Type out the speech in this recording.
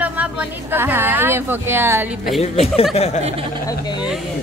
Lo más bonito que Ajá, y enfoqué a Lipe. Okay.